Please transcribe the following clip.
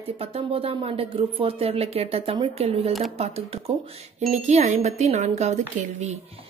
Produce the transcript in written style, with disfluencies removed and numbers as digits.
2019ஆம் ஆண்டு குரூப் 4 தேர்வில் கேட்ட தமிழ் கேள்விகள் தான் பார்த்துக்கிட்டு இருக்கோம். இன்னைக்கு 54வது கேள்வி.